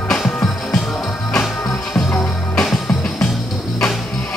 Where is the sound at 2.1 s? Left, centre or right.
Centre.